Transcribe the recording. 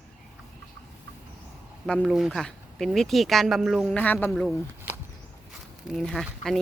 บำรุงค่ะ เป็นวิธีการบำรุงนะคะบำรุง นี่นะคะอันนี้